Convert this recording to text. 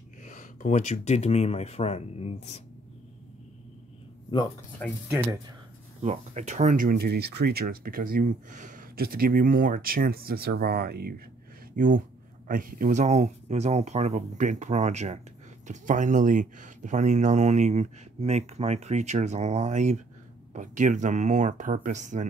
For what you did to me and my friends. Look, I did it. Look, I turned you into these creatures because you, just to give you more chance to survive. It was all part of a big project to finally not only make my creatures alive, but give them more purpose than